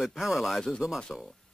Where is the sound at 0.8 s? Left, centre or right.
Right.